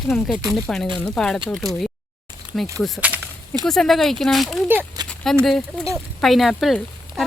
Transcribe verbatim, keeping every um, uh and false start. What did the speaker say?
നമുക്ക് എട്ടിന്റെ പണി തന്നു. പാടത്തോട്ട് പോയി. മിക്കൂസ്, മിക്കൂസ് എന്താ കഴിക്കണേ? എന്ത്? പൈനാപ്പിൾ.